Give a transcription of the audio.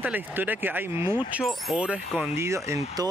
La historia que hay mucho oro escondido en todo.